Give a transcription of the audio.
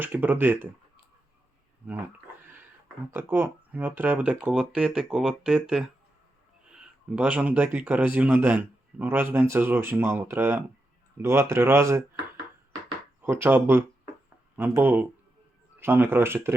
Бродити. От. Отако його треба буде колотити, колотити. Бажано декілька разів на день. Ну, раз в день це зовсім мало. Треба 2-3 рази хоча б. Або саме краще три.